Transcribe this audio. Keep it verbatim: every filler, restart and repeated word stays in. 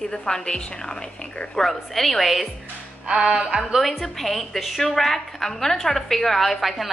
See the foundation on my finger. Gross. Anyways, um, I'm going to paint the shoe rack. I'm gonna try to figure out if I can